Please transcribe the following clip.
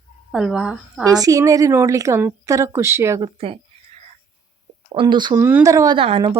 ಅಲ್ವಾ? ಈ ಸೀನರಿ ನೋಡಲಿಕ್ಕೆ ಒಂಥರ ಖುಷಿಯಾಗುತ್ತೆ, ಒಂದು ಸುಂದರವಾದ ಅನುಭವ.